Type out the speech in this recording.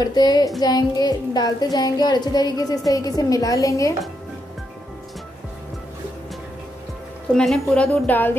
करते जाएंगे, डालते जाएंगे और अच्छे तरीके से इस तरीके से मिला लेंगे। तो मैंने पूरा दूध डाल दिया।